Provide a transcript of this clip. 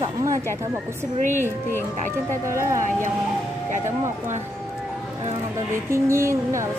Phẩm trà thảo mộc của Siberi thì hiện tại trên tay tôi đó là dòng trà thảo mộc hoàn toàn vì thiên nhiên.